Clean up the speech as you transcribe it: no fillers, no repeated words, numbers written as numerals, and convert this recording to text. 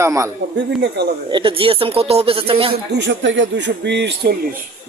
মাল। বিভিন্ন কালারের। এটা জিএসএম কত হবে চাচা মিয়া? 200 থেকে 220, 40।